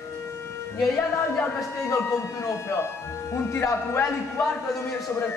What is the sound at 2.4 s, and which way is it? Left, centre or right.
Speech, left.